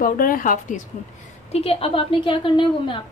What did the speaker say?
Powder है half tea spoon, ठीक है। अब आपने क्या करना है वो मैं आपको